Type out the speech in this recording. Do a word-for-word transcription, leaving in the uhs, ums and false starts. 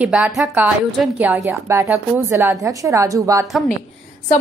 बैठक का आयोजन किया गया। बैठक को जिलाध्यक्ष राजू बाथम ने।